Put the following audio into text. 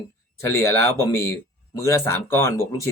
เฉลี่ยแล้วบะหมี่มื้อละ3ก้อนบวกลูกชิ้น